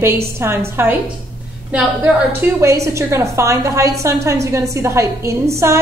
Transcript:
Base times height. Now, there are two ways that you're going to find the height. Sometimes you're going to see the height inside.